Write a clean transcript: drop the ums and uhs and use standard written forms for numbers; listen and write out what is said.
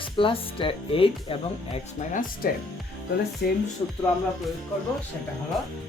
Plus 8 এবং x minus 10। তাহলে same সূত্র আমরা প্রয়োগ করব, সেটা হলো